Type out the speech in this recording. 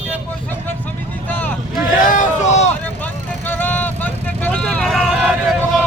Depot संघर्ष समितीचा अरे बंद करा, बंद करा.